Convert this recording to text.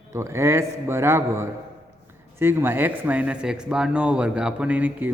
તો એસ બરાબર sigma x minus x બારનો વર્ગ. આપણને એની.